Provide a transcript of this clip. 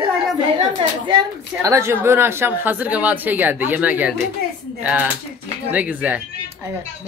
Anacığım böyle akşam hazır kahvaltı şey geldi, yemeğe geldi. Ya, ne güzel. Evet.